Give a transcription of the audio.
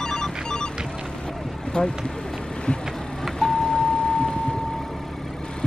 はい。